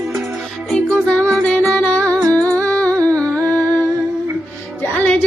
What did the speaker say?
Lin konsa mande nana.